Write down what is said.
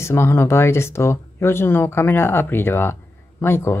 スマホの場合ですと、標準のカメラアプリではマイクを